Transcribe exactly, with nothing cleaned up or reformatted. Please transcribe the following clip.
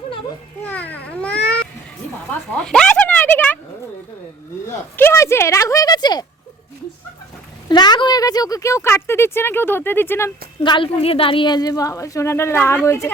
এই শোনো, এদিকে আয়। কি হয়েছে? রাগ হয়ে গেছে? রাগ হয়ে গেছে, ওকে কেউ কাটতে দিচ্ছে না, কেউ ধরতে দিচ্ছে না, গাল ফুলিয়ে দাঁড়িয়ে আছে। বাবা, সোনাটা রাগ হয়েছে।